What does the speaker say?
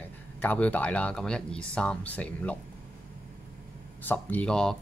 膠錶帶啦。咁啊，一二三四五六，12個。